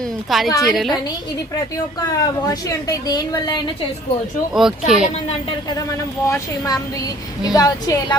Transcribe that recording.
కాని చీరలు. కానీ ఇది ప్రతి ఒక్క వాష్ అంటే దేని వల్ల అయినా చేసుకోవచ్చు. చాలా మంది అంటారు కదా, మనం వాష్ మ్యామ్, ఇవి వచ్చి ఎలా.